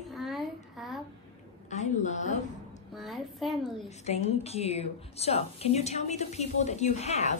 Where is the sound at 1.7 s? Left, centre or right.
Left.